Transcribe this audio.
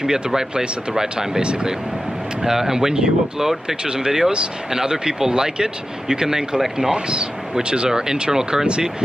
Can be at the right place at the right time, basically. And when you upload pictures and videos and other people like it, you can then collect Nox, which is our internal currency.